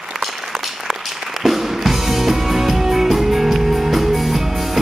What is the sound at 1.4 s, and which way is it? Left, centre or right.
Music, centre.